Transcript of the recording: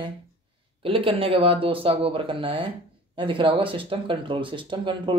Click करने के बाद दोस्तों आपको ऊपर करना है, यहाँ दिख रहा होगा system control. System control.